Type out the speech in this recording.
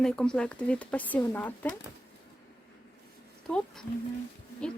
Комплект від Пасіонати. Топ і